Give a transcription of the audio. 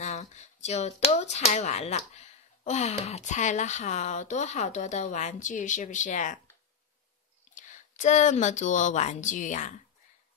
呢，就都拆完了。哇，拆了好多好多的玩具，是不是？这么多玩具呀！